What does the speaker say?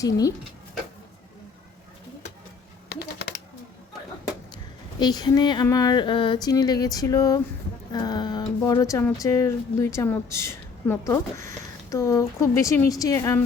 চিনি। এইখানে আমার চিনি লেগেছিল বড় চামচের 2 চামচ মতো। তো খুব বেশি মিষ্টি।